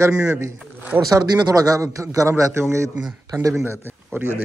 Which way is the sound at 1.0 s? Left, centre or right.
Right.